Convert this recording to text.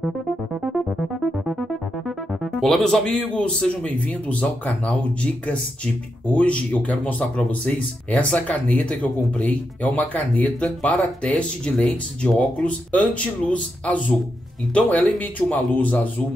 Olá meus amigos, sejam bem-vindos ao canal Dicas Tip. Hoje eu quero mostrar para vocês essa caneta que eu comprei. É uma caneta para teste de lentes de óculos anti-luz azul. Então ela emite uma luz azul.